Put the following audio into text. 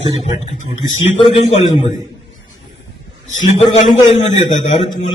फाटकी तुटकी sleeper घेऊन कॉलेजमध्ये, sleeper घालून कॉलेजमध्ये येतात. अरे, तुम्हाला.